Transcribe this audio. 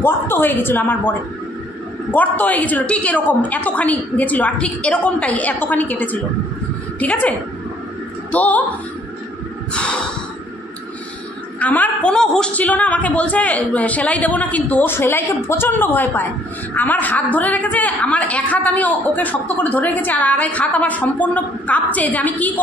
গর্ত হয়ে গেছিলো আমার বরের, গর্ত হয়ে গেছিলো, ঠিক এরকম এতখানি গেছিলো, আর ঠিক এরকমটাই এতখানি কেটেছিল, ঠিক আছে। তো আমার কোনো হুঁশ ছিল না। আমাকে বলছে সেলাই দেবো না, কিন্তু ও সেলাইকে প্রচণ্ড ভয় পায়। আমার হাত ধরে রেখেছে, আমার এক হাত আমি ওকে শক্ত করে ধরে রেখেছি, আর এক হাত আমার সম্পূর্ণ কাঁপছে যে আমি কী।